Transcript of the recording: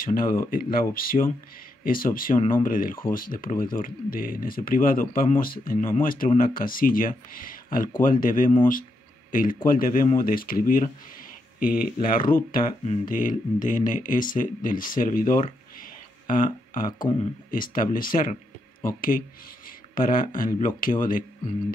La opción, esa opción nombre del host de proveedor DNS privado. Nos muestra una casilla al cual debemos, el cual debemos describir la ruta del DNS del servidor a establecer, ok, para el bloqueo de.